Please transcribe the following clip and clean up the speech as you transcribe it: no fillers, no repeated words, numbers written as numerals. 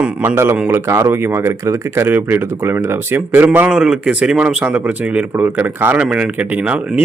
மண்டலம் உங்களுக்கு ஆரோக்கியமாக இருக்கிறதுக்கு கருவேப்பிலை எடுத்துக்கொள்ள வேண்டியது அவசியம். பெரும்பாலானவர்களுக்கு செரிமானம் சார்ந்த பிரச்சனைகள் ஏற்படுவதற்கான காரணம் என்னன்னு கேட்டிங்கன்னா,